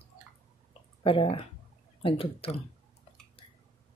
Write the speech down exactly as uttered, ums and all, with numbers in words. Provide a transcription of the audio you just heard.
Para magdugtong.